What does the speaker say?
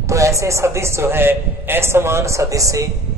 तो ऐसे सदिश जो है असमान सदिश से।